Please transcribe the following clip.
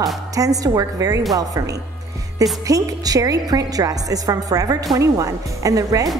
Up tends to work very well for me. This pink cherry print dress is from Forever 21, and the red